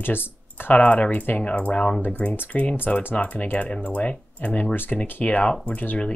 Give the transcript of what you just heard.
Just cut out everything around the green screen so it's not going to get in the way. And then we're just going to key it out, which is really